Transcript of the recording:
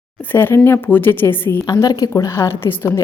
శరణ్య పూజ చేసి అందరికీ కూడా హారతిస్తుంది.